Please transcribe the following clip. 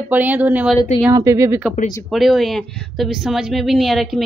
पड़े हैं धोने वाले, तो यहाँ पे भी अभी कपड़े जी पड़े हुए हैं, तो अभी समझ में भी नहीं आ रहा कि मैं।